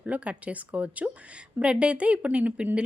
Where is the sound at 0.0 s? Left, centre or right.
Right.